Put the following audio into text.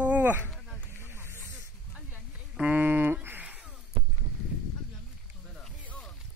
A.